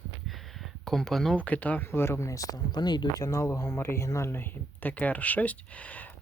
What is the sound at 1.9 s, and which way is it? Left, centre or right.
Speech, left.